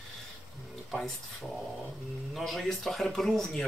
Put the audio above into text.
Państwo, no, że jest to herb również.